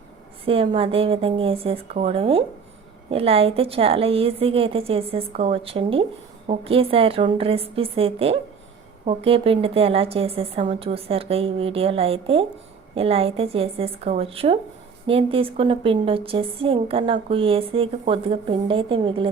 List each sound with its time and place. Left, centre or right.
0.4 s a woman's voice: right